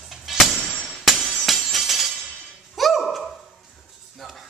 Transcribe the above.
Woo! No.